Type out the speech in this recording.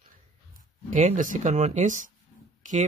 And the second one is K.